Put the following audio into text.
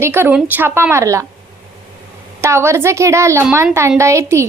करून छापा मारला. तावरजखेडा लमान तांडा येथील.